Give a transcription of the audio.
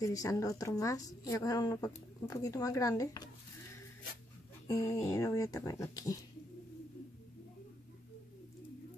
Utilizando otro más, voy a coger uno un poquito más grande y lo voy a tapar aquí.